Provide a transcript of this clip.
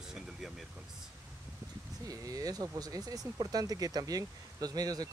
Del día miércoles. Sí, eso pues es importante que también los medios de